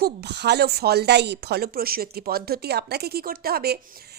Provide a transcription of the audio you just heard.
খুব ভালো ফলদায়ী ফলপ্রসূ একটি পদ্ধতি। আপনাকে কি করতে হবে?